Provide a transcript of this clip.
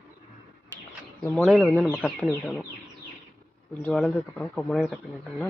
இந்த முனையில் வந்து நம்ம கட் பண்ணி விடணும். கொஞ்சம் வளர்ந்ததுக்கப்புறம் முனையில் கட் பண்ணி விட்டோம்னா.